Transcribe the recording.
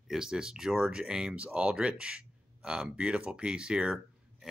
Is this George Ames Aldrich. Beautiful piece here.